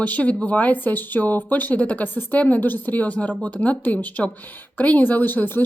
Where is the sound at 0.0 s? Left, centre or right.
Left.